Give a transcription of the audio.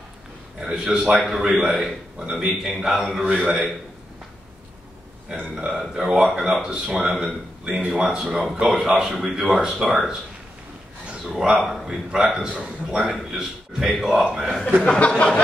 And it's just like the relay. When the meet came down to the relay, and they're walking up to swim, and Leamy wants to know, Coach, how should we do our starts? I said, Robin, we practice them plenty. Just take off, man.